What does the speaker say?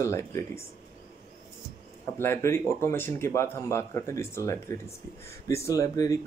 Libraries. अब library automation के बाद हम बात करते हैं डिजिटल लाइब्रेरीज की। Digital library.